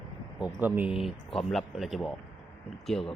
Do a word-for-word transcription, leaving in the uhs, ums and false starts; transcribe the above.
ผมก็มีความลับอะไรจะบอก เกี่ยวกับ